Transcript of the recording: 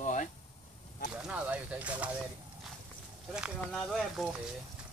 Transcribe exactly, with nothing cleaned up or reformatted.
¿Eh? Yo nada, ahí usted que la ver. ¿Crees que ganado es vos? Sí.